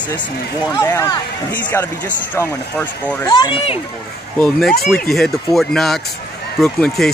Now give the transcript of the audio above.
System and wore him down, and he's got to be just as strong in the first quarter and the fourth quarter. Well, next week you head to Fort Knox, Brookland-Cayce.